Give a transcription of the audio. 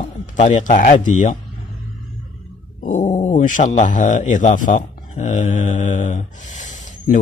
بطريقة عادية، وإن شاء الله إضافة.